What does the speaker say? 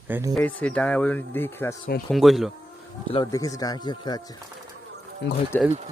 এই সেই ডাঙায় ওই দেখি খেলা ফোন করেছিল, চলো দেখি সে ডাঙায় কী খেলাচ্ছে। ঘরটা।